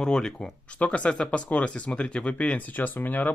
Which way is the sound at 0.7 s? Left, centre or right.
Left.